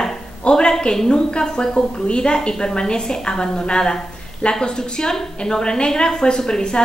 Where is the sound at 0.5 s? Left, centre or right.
Left.